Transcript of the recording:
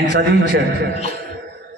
చదివించాడు.